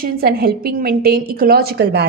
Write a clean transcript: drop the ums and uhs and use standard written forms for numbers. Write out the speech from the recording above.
And helping maintain ecological balance.